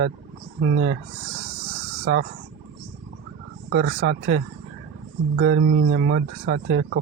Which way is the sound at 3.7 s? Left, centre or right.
Right.